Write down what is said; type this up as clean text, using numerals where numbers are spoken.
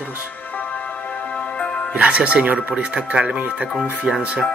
Gracias, Señor, por esta calma y esta confianza.